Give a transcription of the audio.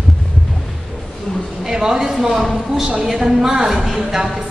Evo, ovdje smo vam pokušali jedan mali dio dati.